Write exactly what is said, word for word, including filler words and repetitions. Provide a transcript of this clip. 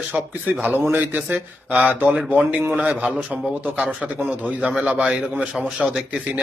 সবকিছুই ভালো মনে হইতেছে। আহ, দলের বন্ডিং মনে হয় ভালো, সম্ভবত কারোর সাথে কোনো ধই ঝামেলা বা এরকমের সমস্যাও দেখতেছি না।